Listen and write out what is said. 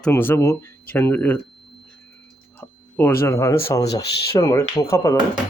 Yaptığımızda bu kendi orijinal halini sağlayacak. Şişirelim orayı. Bunu kapatalım.